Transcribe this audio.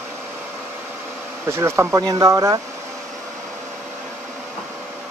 Pues si lo están poniendo ahora.